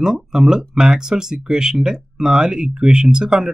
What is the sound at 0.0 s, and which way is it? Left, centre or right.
Speech, centre.